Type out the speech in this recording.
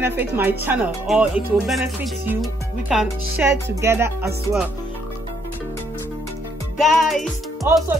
Benefit my channel or it will benefit you. We can share together as well, guys. Also,